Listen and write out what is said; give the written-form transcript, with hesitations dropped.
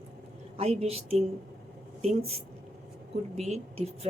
I wish things could be different.